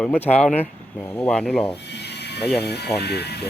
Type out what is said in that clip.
เมื่อเช้านะเมื่อวานนี่หล่อ ก็ยังอ่อนอยู่เดี๋ยว